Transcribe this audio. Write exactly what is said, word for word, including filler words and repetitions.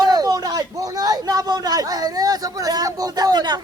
বউ নাই। বউ নাই? না, বউ নাই। আয় রে, সব বউ। না।